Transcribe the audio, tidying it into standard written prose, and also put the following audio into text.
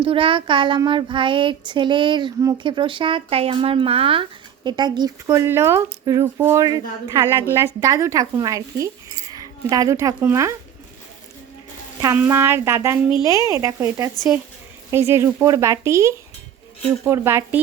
বন্ধুরা, কাল আমার ভাইয়ের ছেলের মুখে প্রসাদ, তাই আমার মা এটা গিফট করলো রূপোর থালা গ্লাস, দাদু ঠাকুমা আর কি, দাদু ঠাকুমা ঠাম্মা আর দাদান মিলে। দেখো এটা হচ্ছে এই যে রূপোর বাটি, রূপোর বাটি।